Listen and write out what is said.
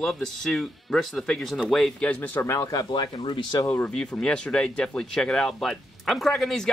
Love the suit. Rest of the figures in the way. If you guys missed our Malakai Black and Ruby Soho review from yesterday, definitely check it out. But I'm cracking these guys.